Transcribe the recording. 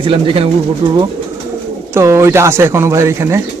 ছিলাম যেখানে উড়বো টুরবো, তো ওইটা আছে এখনো ভাইয়ের এখানে।